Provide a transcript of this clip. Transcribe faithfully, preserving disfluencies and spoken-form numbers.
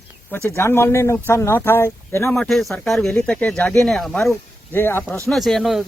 પછી જાનમાલને નુકસાન ન થાય, એના માટે સરકાર વહેલી તકે જાગીને અમારું જે આ પ્રશ્ન છે એનો.